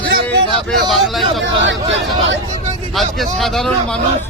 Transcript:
যেভাবে বাংলায় চক্রান্ত চলছে, আজকে সাধারণ মানুষ।